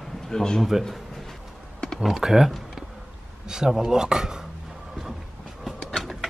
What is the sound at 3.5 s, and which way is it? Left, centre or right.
Speech, centre.